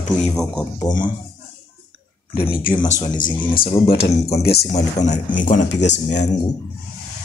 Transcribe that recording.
Tu hivyo kwa boma ndio nijue maswali zingine, sababu hata nilikwambia simu nilikuwa napiga simu yangu.